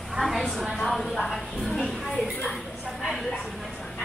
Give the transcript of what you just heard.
他很喜欢，然后我就把它屏蔽。他也是小朋友都喜欢小。